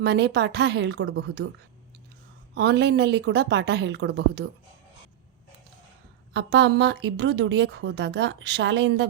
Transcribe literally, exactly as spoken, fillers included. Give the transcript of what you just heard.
ಮನೆ ಪಾಠ ಹೇಳ್ಕೊಡಬಹುದು. ಆನ್ಲೈನ್ನಲ್ಲಿ ಕೂಡ ಪಾಠ ಹೇಳ್ಕೊಡಬಹುದು. ಅಪ್ಪ ಅಮ್ಮ ಇಬ್ಬರೂ ದುಡಿಯೋಕ್ಕೆ ಹೋದಾಗ ಶಾಲೆಯಿಂದ.